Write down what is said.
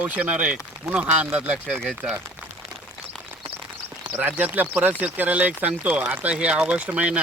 पाऊस येणार आहे, म्हणून हा अंदाज लक्षात घ्यायचा. राज्यातल्या परत शेतकऱ्याला एक सांगतो, आता हे ऑगस्ट महिना.